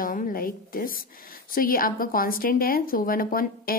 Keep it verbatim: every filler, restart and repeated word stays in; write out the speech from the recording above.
Term like this. So ये आपका constant है, so one upon.